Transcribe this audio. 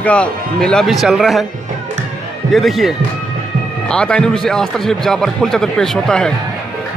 का मेला भी चल रहा है। ये देखिए आता से आस्था शरीफ जहाँ पर फुल चादर पेश होता है।